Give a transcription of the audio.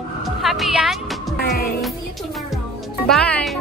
Happy yan? Bye. See you tomorrow. Bye.